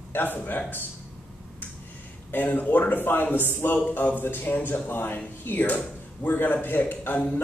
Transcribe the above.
F of x. And in order to find the slope of the tangent line here, we're going to pick another.